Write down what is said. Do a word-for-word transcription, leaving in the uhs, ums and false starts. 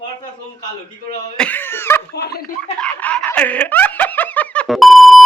ফর্সা, সোম কালো, কি করে হবে?